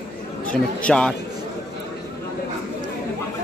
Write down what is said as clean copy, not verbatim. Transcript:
Number 4।